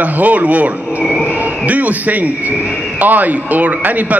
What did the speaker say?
Whole world. Do you think I or anybody